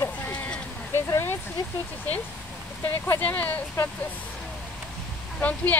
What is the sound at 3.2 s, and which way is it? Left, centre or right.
Speech, centre.